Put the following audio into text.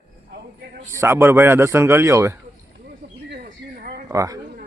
સાબરભાઈના દર્શન કરી લ્યો હવે. વાહ.